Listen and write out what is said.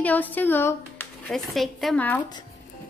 Those to go. Let's take them out.